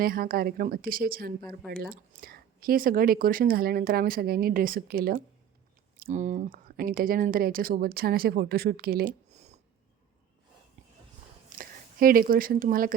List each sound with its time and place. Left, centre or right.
0.0 s speech: right
11.4 s speech: right